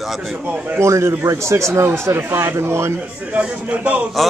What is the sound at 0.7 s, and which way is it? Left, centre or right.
A man's voice, right.